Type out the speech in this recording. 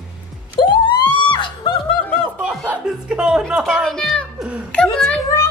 What is going on? Come on.